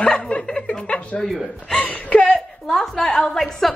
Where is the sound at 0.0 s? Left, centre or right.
Left.